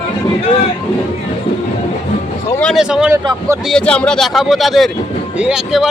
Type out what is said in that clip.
সমানে সমানে টক্কর দিয়েছে, আমরা দেখাবো তাদের। একেবারে।